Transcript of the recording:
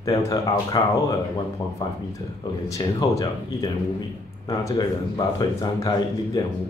Delta out crowd 1.5 meter，OK，前后脚1.5米。那这个人把腿张开0.5。